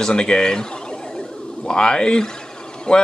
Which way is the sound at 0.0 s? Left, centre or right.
Left.